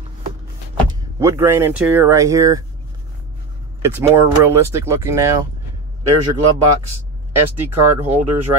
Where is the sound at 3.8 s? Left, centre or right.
Centre.